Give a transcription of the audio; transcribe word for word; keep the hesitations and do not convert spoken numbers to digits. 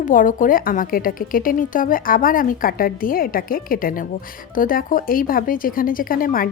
বড় করে আমাকে এটাকে কেটে নিতে হবে। আবার আমি কাটার দিয়ে এটাকে কেটে নেব। তো দেখো, এইভাবে যেখানে যেখানে।